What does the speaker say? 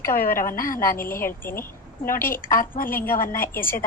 ವಿವರವನ್ನ ನಾನಿಲ್ಲಿ ಹೇಳ್ತೀನಿ ನೋಡಿ. ಆತ್ಮಲಿಂಗವನ್ನ ಎಸೆದ.